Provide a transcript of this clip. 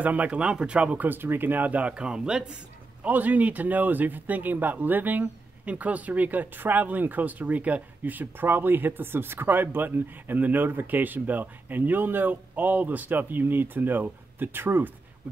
I'm Michael Lown for TravelCostaRicaNow.com. All you need to know is if you're thinking about living in Costa Rica, traveling in Costa Rica, you should probably hit the subscribe button and the notification bell, and you'll know all the stuff you need to know, the truth.